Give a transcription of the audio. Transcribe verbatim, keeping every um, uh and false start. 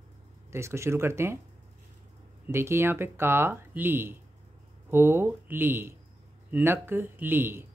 तो इसको शुरू करते हैं। देखिए यहाँ पे काली, होली, नकली।